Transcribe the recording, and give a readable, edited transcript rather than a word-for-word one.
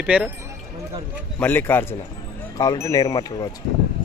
పేరు మల్లికార్జున. కావాలంటే నేరు మాట్లాడుకోవచ్చు.